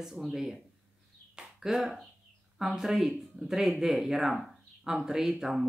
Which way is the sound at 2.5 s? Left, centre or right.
Centre.